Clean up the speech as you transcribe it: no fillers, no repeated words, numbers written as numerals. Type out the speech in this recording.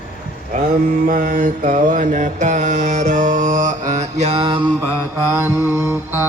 Dhammassavanakālo ayambhadantā.